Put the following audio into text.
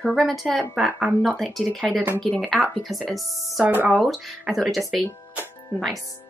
Perimeter, but I'm not that dedicated in getting it out because it is so old. I thought it'd just be nice.